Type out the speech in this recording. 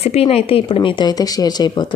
రెసిపీని అయితే ఇప్పుడు మీతో అయితే షేర్ చేయబోతున్నాను.